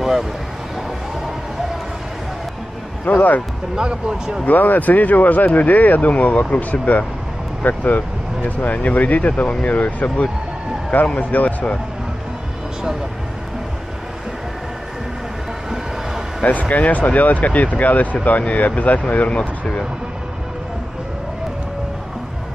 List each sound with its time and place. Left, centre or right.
0.0 s speech: centre
3.1 s speech: left
3.7 s speech: centre
4.5 s speech: left
16.4 s speech: left